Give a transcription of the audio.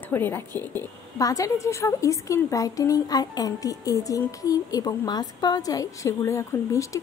ধরে রাখে। বাজারে যেসব স্কিন ব্রাইটেনিং আর anti ageing cream এবং মাস্ক পাওয়া যায়, সেগুলো এখন মিষ্টি।